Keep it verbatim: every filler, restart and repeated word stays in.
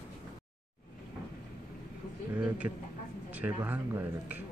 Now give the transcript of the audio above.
이렇게 제거하는 거야, 이렇게.